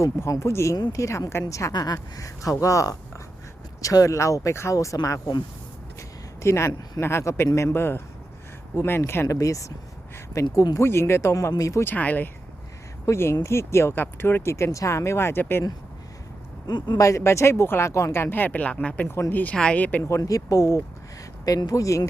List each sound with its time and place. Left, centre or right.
0.0 s speech: left
1.7 s speech: left
6.0 s a sound: left
7.0 s speech: left
9.2 s speech: left
10.5 s speech: left
10.8 s speech: left
11.9 s speech: left
13.1 s speech: left
16.6 s speech: left
17.0 s speech: left
20.1 s speech: left
21.4 s speech: left